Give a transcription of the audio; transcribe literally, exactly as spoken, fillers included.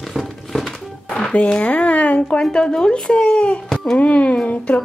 Vean cuánto dulce. Mm, creo